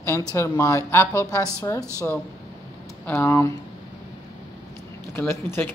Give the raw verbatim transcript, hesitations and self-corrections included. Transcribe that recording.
Enter my Apple password. So, um, okay, let me take